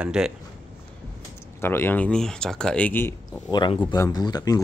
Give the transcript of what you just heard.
Pendek. Kalau yang ini cagak iki ora nggo bambu tapi nggo.